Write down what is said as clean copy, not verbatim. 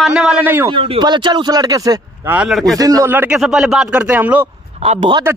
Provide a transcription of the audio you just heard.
मानने वाले नहीं हो। पहले चल उस लड़के से, लड़के से पहले बात करते हैं हम लोग। आप बहुत।